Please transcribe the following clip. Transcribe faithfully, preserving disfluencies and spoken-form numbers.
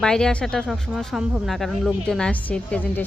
বাইরে আসাটা সবসময় সম্ভব না, কারণ লোকজন আসছে, প্রেজেন্টেশন।